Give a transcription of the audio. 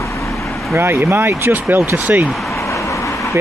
Right, you might just be able to see.